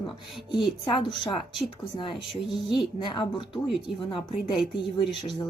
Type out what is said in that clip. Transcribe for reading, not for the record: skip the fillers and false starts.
І ця душа чітко знає, що її не абортують, і вона прийде, і ти її вирішиш залишити.